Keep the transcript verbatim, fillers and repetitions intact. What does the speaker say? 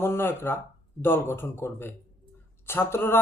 সমন্বয়করা দল গঠন করবে। ছাত্ররা।